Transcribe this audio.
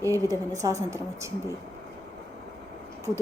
ఏ విధమైన స్వాతంత్రం వచ్చింది?